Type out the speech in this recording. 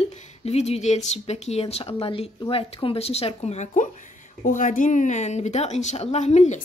الفيديو ديال الشباكيه ان شاء الله اللي وعدتكم باش نشاركو معكم، وغادي نبدا ان شاء الله من العسل.